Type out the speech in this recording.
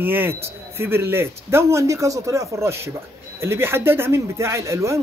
في برلات. دون ليه كذا طريقه في الرش بقى اللي بيحددها من بتاع الألوان.